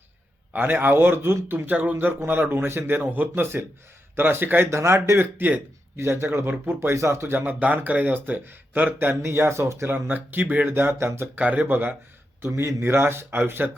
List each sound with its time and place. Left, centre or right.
0.5 s speech: right
2.9 s speech: right
4.7 s speech: right
5.1 s speech: right
6.0 s speech: right
7.6 s speech: right
9.2 s speech: right
9.8 s speech: right
10.7 s speech: right
11.3 s speech: right
12.5 s speech: right
13.6 s speech: right